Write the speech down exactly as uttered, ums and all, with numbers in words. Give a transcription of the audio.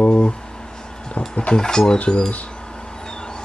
Not looking forward to this.